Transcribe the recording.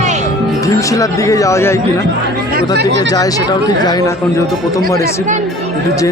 ভীমশিলার দিকে যাওয়া যায় কিনা, কোথা থেকে যায় সেটাও ঠিক জানি না, কারণ যেহেতু প্রথমবার এসেছি একটু।